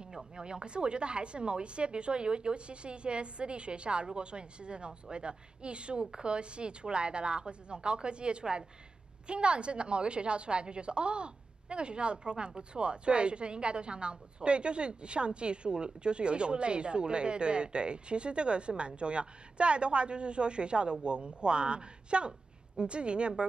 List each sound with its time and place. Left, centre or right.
0.4 s a woman's voice: right